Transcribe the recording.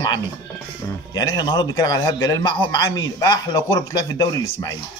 مع مين؟ يعني إحنا النهارده بنتكلم على ايهاب جلال، مع مين؟ أحلى كورة بتتلعب في الدوري الإسماعيلي.